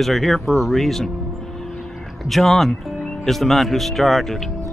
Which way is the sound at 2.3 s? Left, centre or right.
Centre.